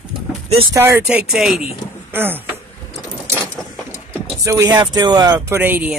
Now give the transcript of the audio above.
This tire takes 80. So we have to put 80 in.